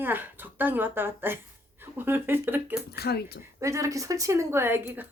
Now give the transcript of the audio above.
야, 적당히 왔다 갔다 해. 오늘 왜 저렇게 가위죠. 왜 저렇게 설치는 거야, 애기가.